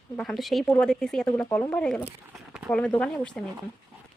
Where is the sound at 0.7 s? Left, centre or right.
Centre.